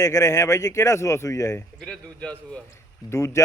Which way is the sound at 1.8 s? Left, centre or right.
Centre.